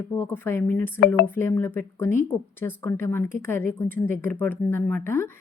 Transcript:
ఒక 5 మినిట్స్ లో ఫ్లేమ్లో పెట్టుకుని కుక్ చేసుకుంటే మనకి కర్రీ కొంచెం దగ్గర పడుతుంది అనమాట.